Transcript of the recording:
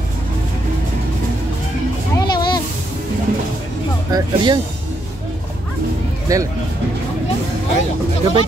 A ella le voy a dar. Bien. Dele. Yo.